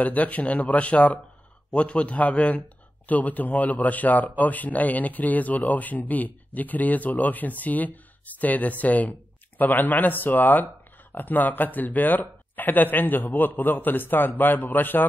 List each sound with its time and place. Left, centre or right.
0.0 s a man's voice: left